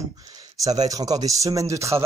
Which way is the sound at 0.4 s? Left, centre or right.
Right.